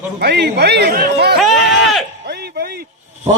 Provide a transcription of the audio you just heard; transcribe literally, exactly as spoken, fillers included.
ભાઈ ભાઈ ભાઈ ભાઈ.